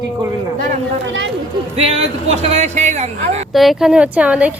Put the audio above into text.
তো এখানে হচ্ছে আমাদের।